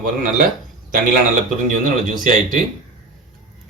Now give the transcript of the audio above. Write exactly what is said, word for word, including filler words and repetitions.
பாருங்க, நல்லா தண்ணிலாம் நல்லா பிரிஞ்சு வந்து நல்லா ஜூஸி ஆகிட்டு.